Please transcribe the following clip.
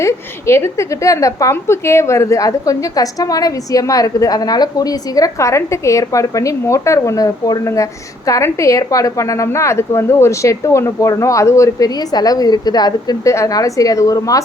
எதிர்த்துக்கிட்டு அந்த பம்புக்கே வருது. அது கொஞ்சம் கஷ்டமான விஷயமா இருக்குது. அதனால் கூடிய சீக்கிரம் கரண்ட்டுக்கு ஏற்பாடு பண்ணி மோட்டார் ஒன்று போடணுங்க. கரண்ட்டு ஏற்பாடு பண்ணணும்னா அதுக்கு வந்து ஒரு ஷெட்டு ஒன்று போடணும். அது ஒரு பெரிய செலவு இருக்குது அதுக்குன்ட்டு. அதனால் சரி, அது ஒரு மாதம்.